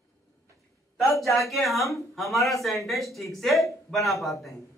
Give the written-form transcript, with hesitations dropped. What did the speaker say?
तब जाके हम हमारा सेंटेंस ठीक से बना पाते हैं।